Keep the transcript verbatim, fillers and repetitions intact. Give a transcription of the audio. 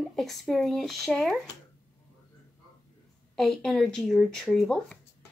Experience Share, a Energy Retrieval.